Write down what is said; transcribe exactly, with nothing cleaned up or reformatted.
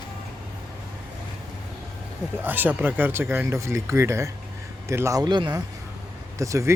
अशा प्रकारचं kind of liquid आहे. ते लावलं ना, त्याचं.